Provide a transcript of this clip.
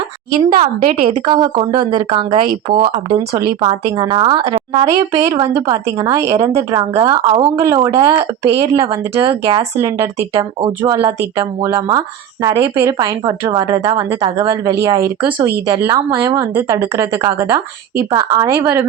இந்த அப்டேட் எதுக்காக கொண்டு வந்திருக்காங்க இப்போது அப்படின்னு சொல்லி பார்த்தீங்கன்னா, நிறைய பேர் வந்து பார்த்தீங்கன்னா இறந்துடுறாங்க. அவங்களோட பேரில் வந்துட்டு கேஸ் சிலிண்டர் திட்டம், உஜ்வாலா திட்டம் மூலமாக நிறைய பேர் பயன்பெற்று வர்றதா வந்து தகவல் வெளியாகிருக்கு. ஸோ இதெல்லாமே வந்து தடுக்கிறதுக்காக தான் இப்போ அனைவரும்.